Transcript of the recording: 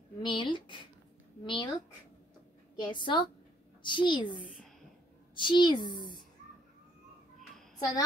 Milk, milk, queso, cheese, cheese.